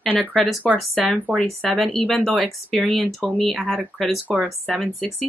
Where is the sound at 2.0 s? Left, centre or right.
Centre.